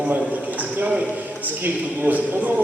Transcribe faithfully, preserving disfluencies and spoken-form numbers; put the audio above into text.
Момент такий цікавий, скільки було заплановано.